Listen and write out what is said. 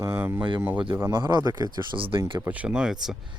Мої молоді виноградики, ті, що з диньки починаються.